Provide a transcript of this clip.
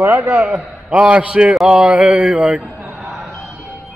I got, oh shit, oh hey, like.